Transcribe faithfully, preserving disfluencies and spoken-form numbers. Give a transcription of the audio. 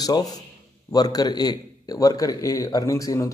Of worker A. Worker A earnings ಏನು ಅಂತ.